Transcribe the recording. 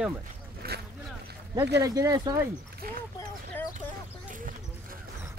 نزل الجنيه الصغير.